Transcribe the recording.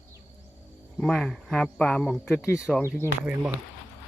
มาหาปลาหม่องจุดที่สองที่ยิงครับเห็นบ่ครับ